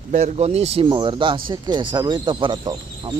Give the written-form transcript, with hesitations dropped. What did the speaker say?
Vergonísimo, ¿verdad? Así que saluditos para todos. Vamos.